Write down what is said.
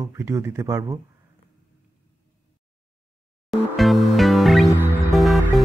Video দিতে পারবো।